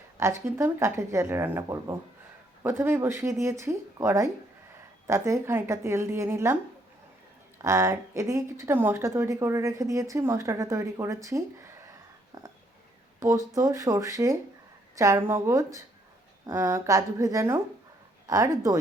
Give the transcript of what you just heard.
আজ কিন্তু আমি কাঠের জালে রান্না করব। প্রথমেই বসিয়ে দিয়েছি কড়াই, তাতে খানিকটা তেল দিয়ে নিলাম। আর এদিকে কিছুটা মশলা তৈরি করে রেখে দিয়েছি। মশলাটা তৈরি করেছি পোস্ত, সর্ষে, চারমগজ, কাজু ভেজানো আর দই।